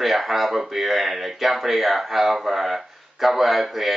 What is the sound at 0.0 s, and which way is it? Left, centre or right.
Speech, centre.